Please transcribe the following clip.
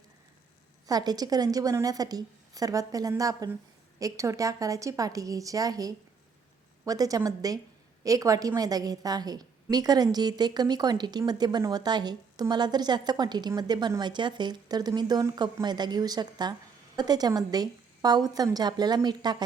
साठ्याची करंजी बनवण्यासाठी सर्वात पहिल्यांदा आपण एक छोट्या आकाराची पाटी घ्यायची आहे व त्याच्यामध्ये एक वाटी मैदा घ्यायचा आहे. मी करंजी इथे कमी क्वांटिटीमध्ये बनवत आहे. तुम्हाला जर जास्त क्वांटिटीमध्ये बनवायची असेल तर तुम्ही 2 कप मैदा घेऊ शकता व त्याच्यामध्ये पाव चमचा आपल्याला मीठ टाकायचं.